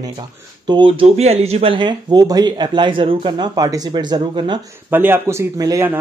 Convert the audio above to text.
का। तो जो भी एलिजिबल हैं वो भाई अप्लाई ज़रूर करना, पार्टिसिपेट ज़रूर करना, भले आपको सीट मिले या ना।